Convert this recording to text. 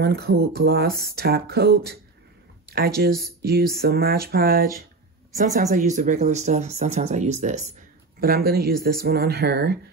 One coat gloss top coat. I just use some Mod Podge. Sometimes I use the regular stuff. Sometimes I use this, but I'm going to use this one on her.